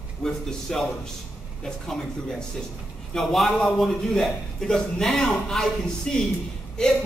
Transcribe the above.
with the sellers that's coming through that system. Now, why do I want to do that? Because now I can see if